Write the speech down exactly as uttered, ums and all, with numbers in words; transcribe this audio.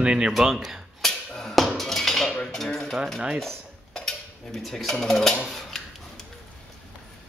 In your bunk. Uh, cut right there. Cut, nice. Maybe take some of that off.